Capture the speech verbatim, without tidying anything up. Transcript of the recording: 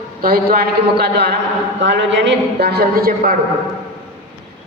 కవిత్వానికి ముఖద్వారం కాళోజీ అని దాశరథి చెప్పాడు.